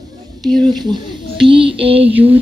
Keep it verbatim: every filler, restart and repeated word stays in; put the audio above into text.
Beautiful. B A U.